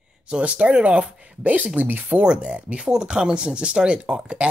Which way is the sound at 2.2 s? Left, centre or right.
Right.